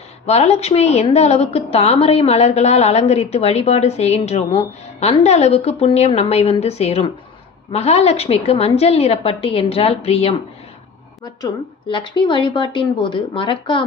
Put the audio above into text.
வரலட்சுமியை எந்த அளவுக்கு தாமரை மலர்களால் அலங்கரித்து வழிபாடு செய்கின்றோமோ அந்த அளவுக்கு புண்ணியம் நம்மை வந்து சேரும். மகாலட்சுமிக்கு மஞ்சள் நிறப்பட்டு என்றால் பிரியம். மற்றும் லக்ஷ்மி வழிபாட்டின் போது மறக்காமல்.